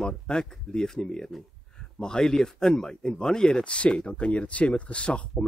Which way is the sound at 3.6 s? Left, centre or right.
Left.